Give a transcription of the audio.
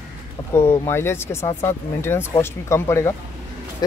आपको माइलेज के साथ साथ मेंटेनेंस कॉस्ट भी कम पड़ेगा।